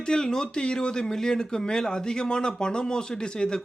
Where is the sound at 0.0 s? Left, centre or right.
Centre.